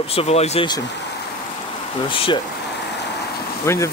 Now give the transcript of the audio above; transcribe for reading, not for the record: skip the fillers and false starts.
Civilization. There's shit. I mean, they've